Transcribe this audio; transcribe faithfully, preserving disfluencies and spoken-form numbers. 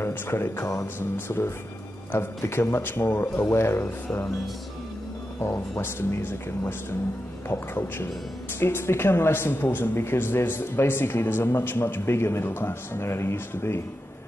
Parents' credit cards and sort of have become much more aware of um, of Western music and Western pop culture, really. It's become less important because there's basically there's a much, much bigger middle class than there ever used to be.